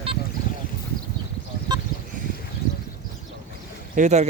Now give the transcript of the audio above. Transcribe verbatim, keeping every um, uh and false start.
Evet arkadaşlar.